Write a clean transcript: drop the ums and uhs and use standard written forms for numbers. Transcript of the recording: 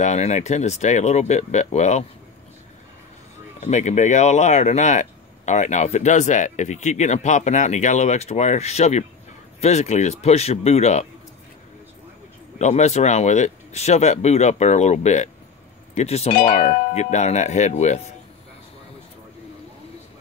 Down and I tend to stay a little bit, well, I'm making big owl liar tonight. All right, now if it does that, if you keep getting them popping out and you got a little extra wire, shove your, physically just push your boot up. Don't mess around with it. Shove that boot up there a little bit. Get you some wire. Get down in that head with.